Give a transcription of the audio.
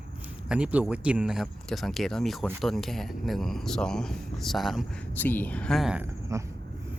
อันนี้ปลูกไว้กินนะครับ จะสังเกตว่ามีโคนต้นแค่ 1 2 3 4 5เนาะ